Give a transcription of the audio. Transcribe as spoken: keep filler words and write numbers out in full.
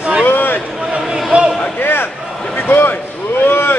Good. Again. Keep it going. Good.